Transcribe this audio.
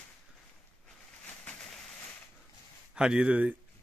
Her yeri.